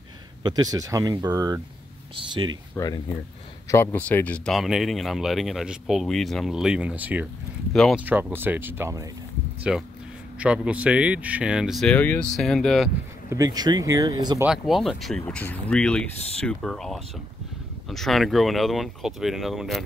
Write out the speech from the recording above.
But this is hummingbird city right in here. Tropical sage is dominating, and I'm letting it. I just pulled weeds and I'm leaving this here because I want the tropical sage to dominate. So tropical sage and azaleas, and the big tree here is a black walnut tree, which is really super awesome. I'm trying to grow another one, cultivate another one down